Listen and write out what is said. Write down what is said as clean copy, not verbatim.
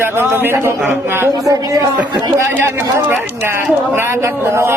Atong Domingo nga kaya ni mo, Brad, nga nakat kuno.